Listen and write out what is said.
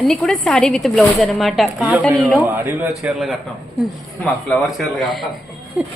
అన్ని కూడా sari with blouse అనమాట. కాటన్ లో. అడవిలో చీరలు కట్టాం, మా ఫ్లవర్ చీరలు కట్టాం.